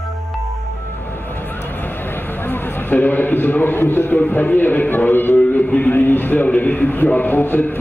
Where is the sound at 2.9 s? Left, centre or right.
Left.